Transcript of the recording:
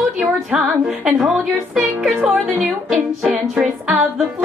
Hold your tongue and hold your snickers for the new enchantress of the